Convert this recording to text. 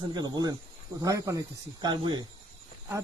কেন বলেন? ভয়ে পালাইতেছি। কার বইয়ে?